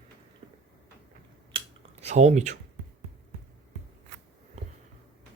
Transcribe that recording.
4옴이죠.